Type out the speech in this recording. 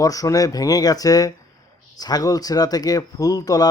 বর্ষণে ভেঙে গেছে ছাগলছিড়া থেকে ফুলতলা।